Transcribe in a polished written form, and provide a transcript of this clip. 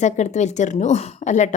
ഒക്കെ എടുത്ത് വലിച്ചെറിഞ്ഞു. അല്ല കേട്ടോ.